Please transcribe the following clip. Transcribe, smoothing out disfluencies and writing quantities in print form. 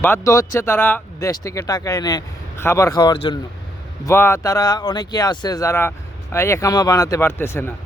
বাধ্য হচ্ছে তারা দেশ থেকে টাকা এনে খাবার খাওয়ার জন্য, বা তারা অনেকে আছে যারা একামা বানাতে পারতেছে না।